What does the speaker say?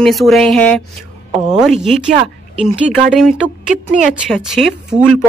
में सो रहे हैं। और ये क्या, इनके गार्डन में तो कितने अच्छे अच्छे फूल।